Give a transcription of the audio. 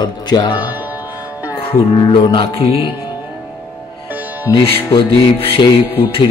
দরজা খুলল নাকি? নিষ্প্রদীপ সেই কুঠির।